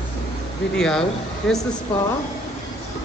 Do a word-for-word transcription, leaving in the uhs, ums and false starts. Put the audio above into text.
Video. Here's the spa.